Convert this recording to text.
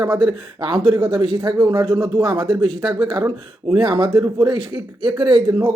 আমাদের আন্তরিকতা বেশি থাকবে, ওনার জন্য দোয়া আমাদের বেশি থাকবে, কারণ উনি আমাদের উপরে একেবারে এই যে।